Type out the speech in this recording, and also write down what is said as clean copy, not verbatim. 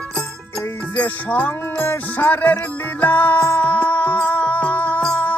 এই যে সংসারের লীলা।